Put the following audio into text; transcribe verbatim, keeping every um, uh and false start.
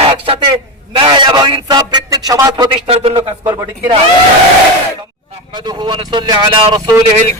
একসাথে ন্যায় এবং ইনসাফ ভিত্তিক সমাজ প্রতিষ্ঠার জন্য কাজ করবো, ঠিক কিনা? نحمده ونصلي على رسوله.